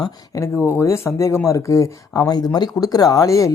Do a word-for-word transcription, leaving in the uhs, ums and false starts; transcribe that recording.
எனக்கு ஒரே சந்தேகமாக இருக்குது. அவன் இது மாதிரி கொடுக்குற ஆளே.